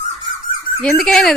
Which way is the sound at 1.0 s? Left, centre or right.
Centre.